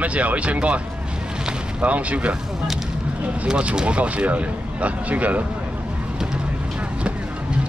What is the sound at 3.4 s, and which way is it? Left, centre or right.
Speech, right.